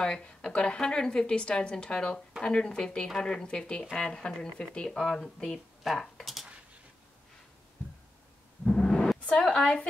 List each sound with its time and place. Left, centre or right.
0.2 s a woman's voice: left; by 6.4 s centre
8.6 s a sound: centre
9.5 s a woman's voice: centre